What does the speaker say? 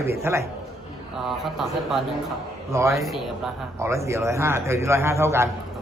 เวทเท่าไหร่ เขาต่อให้ปอนด์หนึ่งครับ 100 4กับ105 อ๋อ104 105แต่วันนี้105เท่ากัน